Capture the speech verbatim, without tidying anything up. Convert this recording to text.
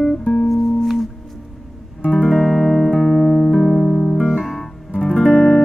(no speech)